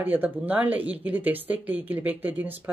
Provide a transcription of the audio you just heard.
Ya da bunlarla ilgili destekle ilgili beklediğiniz